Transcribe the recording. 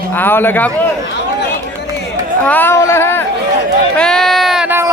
เอาละครับ เอาละฮะ แม่นาง